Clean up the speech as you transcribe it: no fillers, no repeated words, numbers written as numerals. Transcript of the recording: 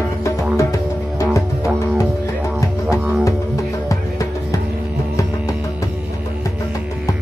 (no speech)